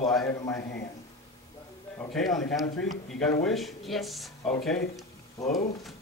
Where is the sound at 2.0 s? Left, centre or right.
Centre.